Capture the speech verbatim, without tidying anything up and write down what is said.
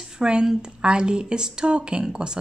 Friend Ali is talking.